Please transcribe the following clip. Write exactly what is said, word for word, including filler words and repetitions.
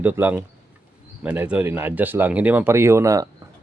Lang. May na ito, ina-adjust lang. Hindi man pareho na.